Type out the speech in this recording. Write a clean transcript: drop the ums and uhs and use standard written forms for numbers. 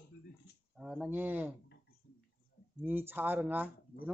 Nange mi cha·a ringa.